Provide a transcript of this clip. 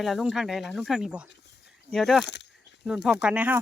ล่ะ ลงทางใดล่ะ ลงทางนี้บ่ เดี๋ยวเด้อ ลุ้นพร้อมกันแน่เฮา